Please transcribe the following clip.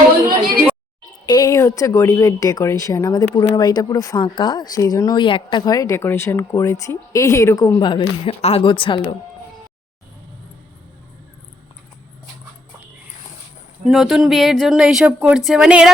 এই হচ্ছে গরিবের ডেকোরেশন। আমাদের পুরোনো বাড়িটা পুরো ফাঁকা, সেই জন্য ওই একটা ঘরে ডেকোরেশন করেছি এই এরকমভাবে আগোছালো। নতুন বিয়ের জন্য এইসব করছে, মানে এরা।